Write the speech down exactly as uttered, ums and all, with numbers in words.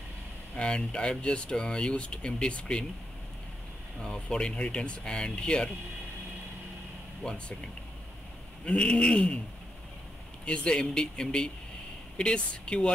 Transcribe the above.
And I have just uh, used M D screen uh, for inheritance, and here one second is the M D M D it is Q R.